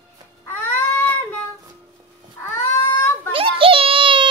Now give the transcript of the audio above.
Oh no. Oh, Mickey.